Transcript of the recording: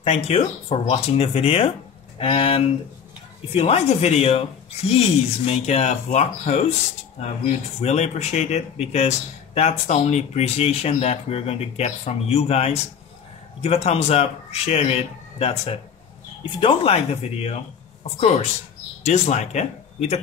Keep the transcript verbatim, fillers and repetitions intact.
Thank you for watching the video, and if you like the video, please make a blog post. Uh, we would really appreciate it, because that's the only appreciation that we're going to get from you guys. Give a thumbs up, share it, that's it. If you don't like the video, of course, dislike it with a